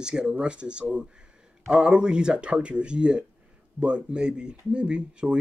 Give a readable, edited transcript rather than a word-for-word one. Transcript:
Just got arrested, so I don't think he's at Tartarus yet, but maybe. So.